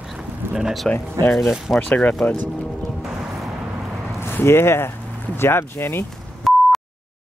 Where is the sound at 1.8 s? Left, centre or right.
Left.